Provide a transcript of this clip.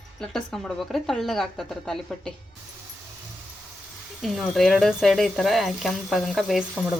ಲಟ್ಟಿಸ್ಕೊಂಬಿಡ್ಬೇಕ್ರಿ, ತಳ್ಳಗಾಗ್ತತ್ರಿ ತಾಲಿಪಟ್ಟಿ. ನೋಡ್ರಿ, ಎರಡು ಸೈಡ್ ಈ ಥರ ಕೆಂಪಾಗಂಕ ಬೇಯಿಸ್ಕೊಂಬಿಡ್ಬೇಕು.